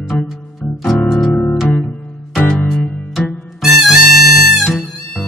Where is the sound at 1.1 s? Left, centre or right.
Centre.